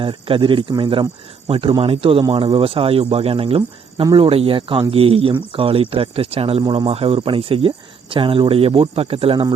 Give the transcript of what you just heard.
கதிரடிக்கும் இயந்திரம் மற்றும் அனைத்து விதமான விவசாய உபகரணங்களும் நம்மளுடைய காங்கேயம் காலை டிராக்டர் சேனல் மூலமாக விற்பனை செய்ய சேனலுடைய போட் பக்கத்தில்.